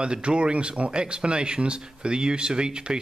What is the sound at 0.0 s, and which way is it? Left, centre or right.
Speech, right.